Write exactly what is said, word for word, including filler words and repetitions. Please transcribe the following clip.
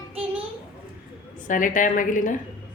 ಸಾಲಿ ಟೈಮ್ ಆಗಿಲ್ಲಿನ.